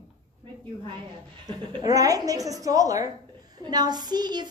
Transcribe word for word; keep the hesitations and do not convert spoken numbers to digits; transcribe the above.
Make you higher. Right? Makes us taller. Now see if